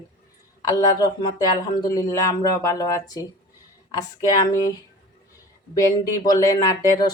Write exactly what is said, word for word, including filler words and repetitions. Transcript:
আল্লাহর রহমতে আলহামদুলিল্লাহ আমরাও ভালো আছি। আজকে আমি ভেন্ডি বলেন আর ঢেঁড়স।